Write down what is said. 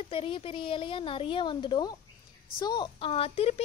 பெரிய பெரிய இலையாக நிறைய வந்துடும். ஸோ திருப்பி.